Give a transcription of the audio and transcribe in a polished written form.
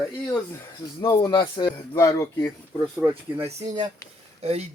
І ось знову у нас 2 роки просрочки насіння.